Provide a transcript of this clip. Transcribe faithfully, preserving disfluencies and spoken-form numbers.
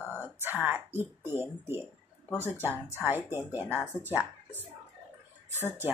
差一点点，不是讲差一点点啊，是讲是讲。